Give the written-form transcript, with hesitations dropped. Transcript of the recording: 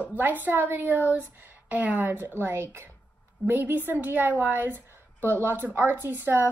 Lifestyle videos and like maybe some DIYs, but lots of artsy stuff.